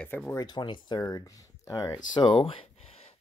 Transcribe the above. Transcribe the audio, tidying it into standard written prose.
February 23rd. All right, so